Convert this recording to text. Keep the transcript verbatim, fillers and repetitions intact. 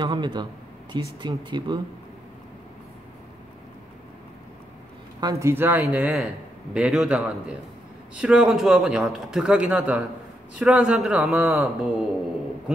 합니다. Distinctive 한 디자인에 매료당한대요. 싫어하건 좋아하건 야, 독특하긴 하다. 싫어하는 사람들은 아마 뭐.